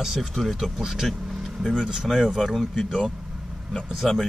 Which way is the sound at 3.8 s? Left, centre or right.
Centre.